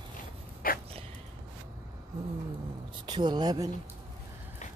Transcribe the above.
Ooh, it's 2:11.